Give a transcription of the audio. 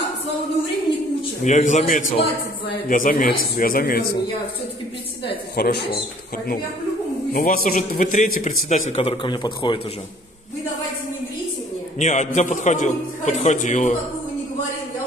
Свободного времени куча. Я заметил. Платят за это, Я заметил, я заметил. Я все-таки председатель. Хорошо. Понимаешь? Ну, я по-любому Ну, у вас уже, вы третий председатель, который ко мне подходит уже. Вы давайте не врите мне. Не, одна подходила. Подходила. Такого не говорил. Я